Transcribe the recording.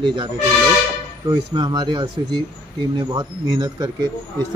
ले जा रहे थे लोग। तो इसमें हमारे एसओजी टीम ने बहुत मेहनत करके इस।